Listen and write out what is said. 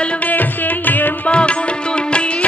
వేస్తే ఏం బాగుంటుంది?